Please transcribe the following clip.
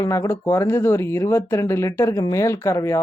கூட குறைஞ்சது ஒரு 22 லிட்டருக்கு மேல் கறவையாக.